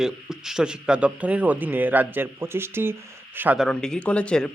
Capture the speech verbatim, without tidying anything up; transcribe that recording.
উচ্চশিক্ষা দপ্তরের অধীনে রাজ্যের পঁচিশটি সাধারণ ডিগ্রি কলেজের।